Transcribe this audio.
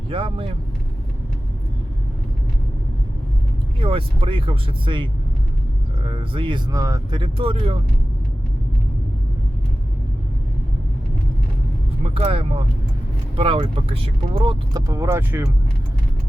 Ями. І ось, приїхавши цей заїзд на територію, вмикаємо правий показчик повороту та поворачуємо.